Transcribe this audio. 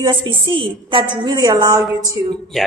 USB-C that really allow you to. Yeah,